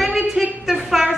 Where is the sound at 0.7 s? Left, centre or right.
Centre.